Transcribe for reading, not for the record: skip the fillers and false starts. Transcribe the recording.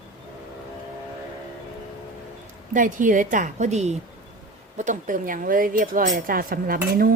ได้ที่เลยจ้ะพอดี บ่ต้องเติมหยังเลยเรียบร้อยแล้วจ้าสำหรับเมนู